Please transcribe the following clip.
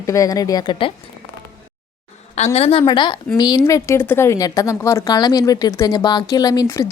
വേഗം റെഡിയാക്കട്ടെ. അങ്ങനെ നമ്മുടെ മീൻ വെട്ടിയെടുത്ത് കഴിഞ്ഞിട്ട് നമുക്ക് വറുക്കാനുള്ള മീൻ വെട്ടിയെടുത്ത് കഴിഞ്ഞാൽ ബാക്കിയുള്ള മീൻ ഫ്രിഡ്ജ്.